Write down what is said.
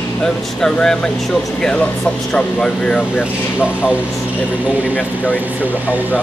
We just go around, make sure, because we get a lot of fox trouble over here. We have a lot of holes every morning. We have to go in and fill the holes up.